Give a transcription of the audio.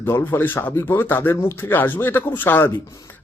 দল, ফলে স্বাভাবিকভাবে তাদের মুখ থেকে আসবে, এটা খুব স্বাভাবিক।